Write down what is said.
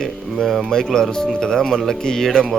మైక్లో అరుస్తుంది కదా, మన లక్కీ ఈడ.